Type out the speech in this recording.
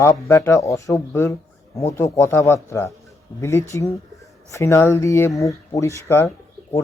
বাপ-ব্যাটা অসভ্যের মতো কথাবার্তা। Bleaching phenyl দিয়ে মুখ পরিষ্কার।